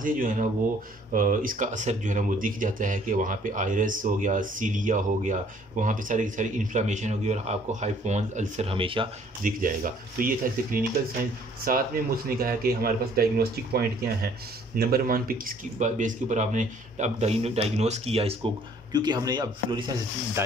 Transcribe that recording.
से जो है ना वो इसका असर जो है ना वो दिख जाता है कि वहाँ पे आयरस हो गया, सीलिया हो गया, वहाँ पे सारी की सारी इन्फ्लामेशन होगी और आपको हाइफोन अल्सर हमेशा दिख जाएगा। तो ये था इसके क्लिनिकल साइंस। साथ में उसने कहा कि हमारे पास डायग्नोस्टिक पॉइंट क्या है। नंबर 1 पे किसकी बेस के ऊपर आपने अब डायग्नोस किया इसको, क्योंकि हमने अब फ्लोरेसेंस।